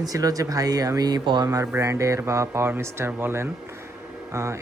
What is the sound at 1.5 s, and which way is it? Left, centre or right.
Speech, right.